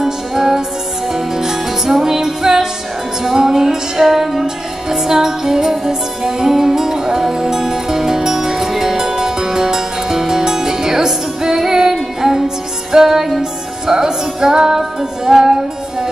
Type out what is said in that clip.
Just the same. We don't need pressure, don't need change. Let's not give this game away. There used to be an empty space, a photograph without a face.